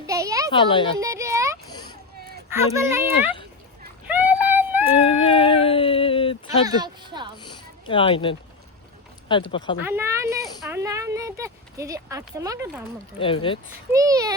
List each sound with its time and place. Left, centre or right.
0.1 s a sound: centre
0.5 s speech: centre
0.9 s a sound: centre
2.5 s speech: centre
4.0 s a sound: centre
5.0 s speech: centre
6.7 s speech: centre
7.3 s speech: centre
9.5 s speech: centre
9.8 s speech: centre
13.1 s speech: centre
13.9 s speech: centre